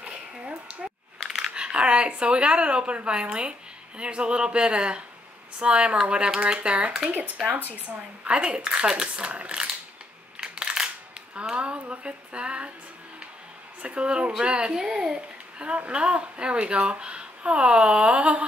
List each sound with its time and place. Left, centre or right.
0.0 s a sound: right
1.5 s speech: right
8.2 s speech: right
10.4 s crushing: centre
11.4 s speech: right
13.8 s speech: right
14.7 s a child's voice: centre
15.6 s speech: right